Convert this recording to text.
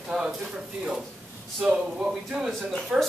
Different fields. So what we do is in the first